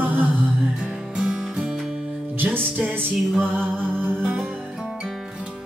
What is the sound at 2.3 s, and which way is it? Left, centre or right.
Music, right.